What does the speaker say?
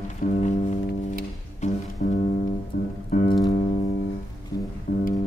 (no speech)